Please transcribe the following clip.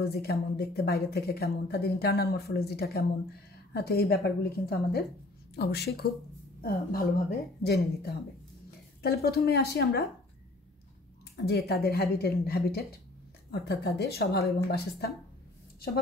কেমন, দেখতে বাইরে থেকে কেমন, তাদের ইন্টারনাল মরফোলজিটা কেমন। তো এই ব্যাপারগুলি কিন্তু আমাদের অবশ্যই খুব ভালোভাবে জেনে নিতে হবে। তাহলে প্রথমে আসি আমরা যে তাদের হ্যাবিটেট, অর্থাৎ তাদের স্বভাব এবং বাসস্থান। স্বভাব।